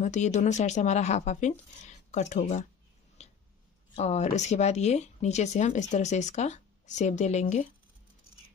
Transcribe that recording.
तो ये दोनों साइड से हमारा half half inch cut होगा। और उसके बाद ये नीचे से हम इस तरह से इसका शेप दे लेंगे।